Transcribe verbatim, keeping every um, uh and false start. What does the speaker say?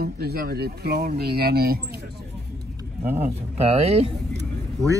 Vous avez des plans des années. Ah, sur Paris. Oui.